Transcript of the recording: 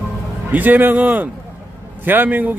이재명은 대한민국.